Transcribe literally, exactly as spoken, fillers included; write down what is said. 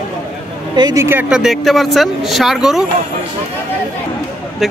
এইদিকে একটা দেখতে পাচ্ছেন ষাঁড় গরু।